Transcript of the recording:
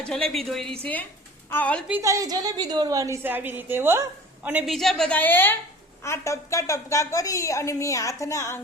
જલેબી દોરી છે. આ અલ્પિતાએ જલેબી દોરવાની છે આવી રીતે હો. અને બીજા બધાએ આ ટપકા ટપકા કરી અને મેં હાથના.